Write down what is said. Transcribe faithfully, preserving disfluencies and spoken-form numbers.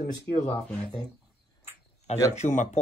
The mosquitoes off me, I think. As I Yep. chew my pork.